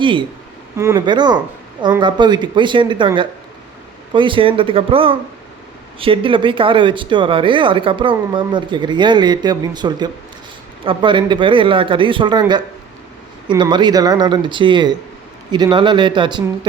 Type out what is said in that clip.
3 பேரும் அவங்க அப்பா வீட்டுக்கு போய் சேர்ந்துட்டாங்க. போய் சேர்ந்ததுக்கப்புறம் ஷெட்டில் போய் காரை வச்சுட்டு வராரு. அதுக்கப்புறம் அவங்க மாமனார் கேட்குறாரு, ஏன் லேட்டு அப்படின்னு சொல்லிட்டு. அப்பா 2 பேரும் எல்லா கதையும் சொல்கிறாங்க. இந்த மாதிரி இதெல்லாம் நடந்துச்சு, இதனால லேட் ஆச்சுன்ட்டு.